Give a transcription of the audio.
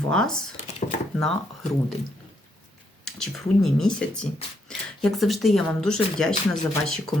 Вас на грудень чи в грудні місяці. Як завжди, я вам дуже вдячна за ваші коментарі.